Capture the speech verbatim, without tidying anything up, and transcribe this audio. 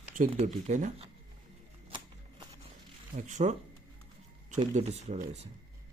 চোদ্দোটি, তাই না? একশো চোদ্দোটি সূরা রয়েছে।